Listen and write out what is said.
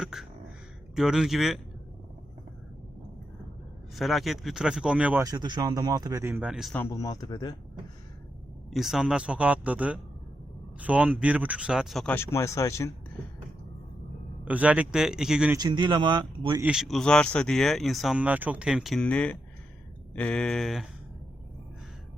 Gördüğünüz gibi felaket bir trafik olmaya başladı. Şu anda Maltepe'deyim ben, İstanbul Maltepe'de. İnsanlar sokağa atladı. Son 1,5 saat sokağa çıkma yasağı için. Özellikle 2 gün için değil ama bu iş uzarsa diye insanlar çok temkinli.